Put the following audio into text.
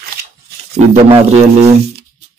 ಯುದ್ಧ ಮಾದರಿಯಲ್ಲಿ.